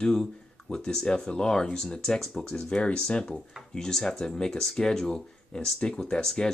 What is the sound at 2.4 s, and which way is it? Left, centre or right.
Speech, left.